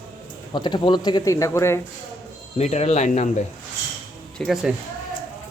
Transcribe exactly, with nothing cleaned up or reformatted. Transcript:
প্রত্যেকটা পোলের থেকে তিনটা করে মিটারের লাইন নামবে, ঠিক আছে।